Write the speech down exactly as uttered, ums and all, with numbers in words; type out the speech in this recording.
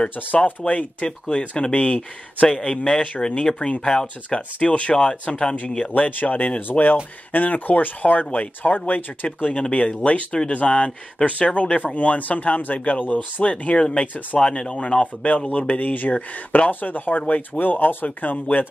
It's a soft weight. Typically it's gonna be, say, a mesh or a neoprene pouch that's got steel shot. Sometimes you can get lead shot in it as well. And then of course, hard weights. Hard weights are typically gonna be a lace through design. There's several different ones. Sometimes they've got a little slit in here that makes it sliding it on and off a belt a little bit easier. But also the hard weights will also come with